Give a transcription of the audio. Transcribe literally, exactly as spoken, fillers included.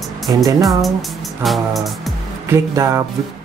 And then now, uh, click the